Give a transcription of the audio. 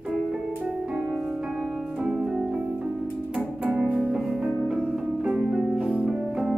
(no speech)